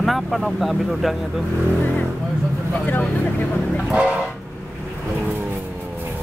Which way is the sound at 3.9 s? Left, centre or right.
Centre.